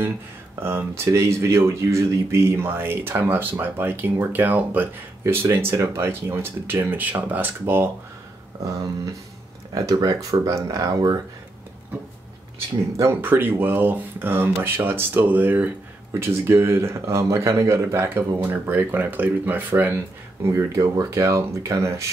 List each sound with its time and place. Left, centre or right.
0.6 s speech: right
8.6 s speech: right
13.1 s speech: right
20.4 s speech: right